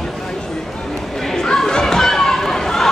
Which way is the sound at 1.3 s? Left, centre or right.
Centre.